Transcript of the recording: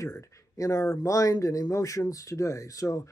In our mind and emotions today. So